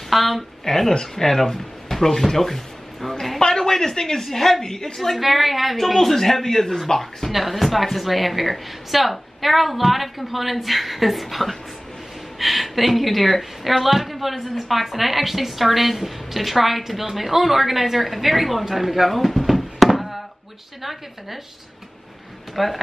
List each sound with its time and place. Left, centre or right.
0.1 s a woman's voice: centre
0.7 s a man's voice: centre
3.3 s speech: centre
4.3 s a man's voice: centre
4.6 s a woman's voice: centre
5.1 s a woman's voice: centre
5.9 s a man's voice: centre
7.2 s a woman's voice: centre
22.6 s a woman's voice: centre